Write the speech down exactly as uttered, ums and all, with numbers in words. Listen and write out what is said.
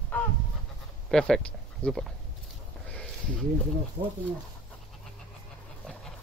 Perfekt, super. Sehen Sie noch Foto noch?